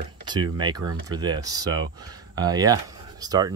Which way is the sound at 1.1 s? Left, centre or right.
Centre.